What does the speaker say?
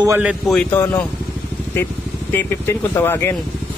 Dual LED po ito, no? T15 kung tawagin.